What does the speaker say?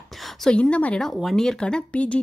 So இந்த மாதிரியான 1 இயர்க்கான PG.